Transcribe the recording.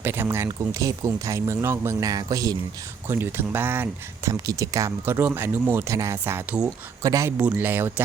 ไปทำงานกรุงเทพกรุงไทยเมืองนอกเมืองนาก็เห็นคนอยู่ทางบ้านทำกิจกรรมก็ร่วมอนุโมทนาสาธุก็ได้บุญแล้วจ้ะ